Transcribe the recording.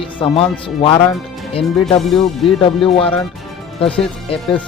Summons, warrant, NBW, BW warrant तसेच FS.